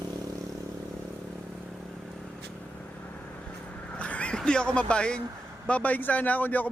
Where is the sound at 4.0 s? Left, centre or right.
Left.